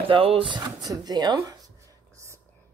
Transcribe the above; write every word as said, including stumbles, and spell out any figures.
Those to them.